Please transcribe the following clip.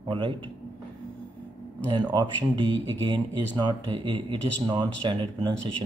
All right, and option D again is not, it is non-standard pronunciation.